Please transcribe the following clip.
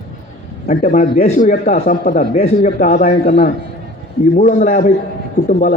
అంటే మన దేశం యొక్క సంపద, దేశం యొక్క ఆదాయం కన్నా ఈ 350 కుటుంబాలు.